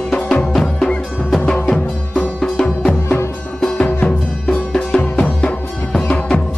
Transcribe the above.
(no speech)